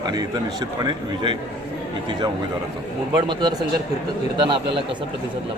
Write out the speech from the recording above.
आणि इथं निश्चितपणे विजय युतीच्या उमेदवाराचा. मुरबाड मतदारसंघात फिरताना आपल्याला कसा प्रतिसाद लाभला?